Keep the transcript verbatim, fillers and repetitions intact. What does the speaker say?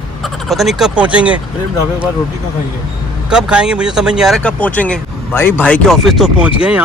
पता नहीं कब पहुंचेंगे। प्रेम ढाबे के बाद रोटी कहाँ खाएंगे? कब खाएंगे मुझे समझ नहीं आ रहा, कब पहुंचेंगे। भाई भाई के ऑफिस तो पहुंच गए।